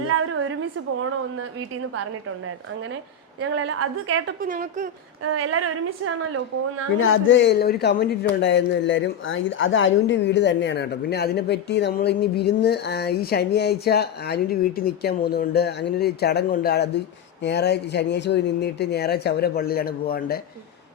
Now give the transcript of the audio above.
എല്ലാവരും ഒരുമിച്ച് പോകണമെന്ന് വീട്ടിൽ നിന്ന് പറഞ്ഞിട്ടുണ്ടായിരുന്നു. അങ്ങനെ ഞങ്ങളെല്ലാം അത് കേട്ടപ്പോൾ ഞങ്ങൾക്ക് എല്ലാവരും ഒരുമിച്ചാണല്ലോ പോകുന്നത്. പിന്നെ അത് ഒരു കമന്റ് ഇട്ടിട്ടുണ്ടായിരുന്നു എല്ലാവരും, അത് അനുവിന്റെ വീട് തന്നെയാണ് കേട്ടോ. പിന്നെ അതിനെപ്പറ്റി നമ്മൾ ഇനി വിരുന്ന് ഈ ശനിയാഴ്ച അനുവിന്റെ വീട്ടിൽ നിൽക്കാൻ പോകുന്നതുകൊണ്ട് അങ്ങനെ ഒരു ചടങ്ങുണ്ട്. അത് ഞായറാഴ്ച ശനിയാഴ്ച പോയി നിന്നിട്ട് ഞായറാഴ്ച അവരെ പള്ളിയിലാണ് പോകാണ്ട്.